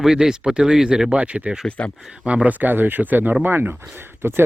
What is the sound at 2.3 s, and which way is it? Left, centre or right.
Speech, right.